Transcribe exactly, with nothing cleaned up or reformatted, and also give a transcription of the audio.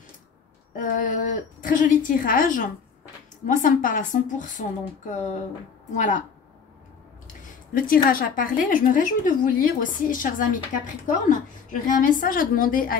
Euh, très joli tirage. Moi, ça me parle à cent pour cent, donc euh, voilà. Le tirage a parlé, mais je me réjouis de vous lire aussi, chers amis Capricorne. J'aurais un message à demander à